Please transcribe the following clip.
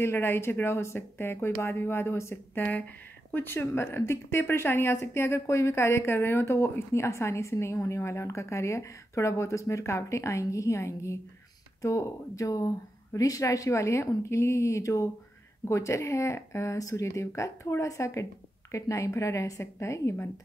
लड़ाई झगड़ा हो सकता है, कोई वाद विवाद हो सकता है, कुछ दिक्कतें परेशानी आ सकती है। अगर कोई भी कार्य कर रहे हो तो वो इतनी आसानी से नहीं होने वाला उनका कार्य, थोड़ा बहुत उसमें रुकावटें आएंगी ही आएंगी। तो जो वृष राशि वाले हैं उनके लिए ये जो गोचर है सूर्यदेव का, थोड़ा सा कठिनाई भरा रह सकता है ये मंथ।